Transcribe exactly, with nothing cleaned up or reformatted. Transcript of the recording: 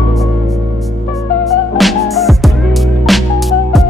(no speech)